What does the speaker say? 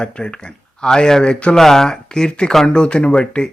Doctorate కానీ ఆయా వ్యక్తుల కీర్తి కండూతిని బట్టి.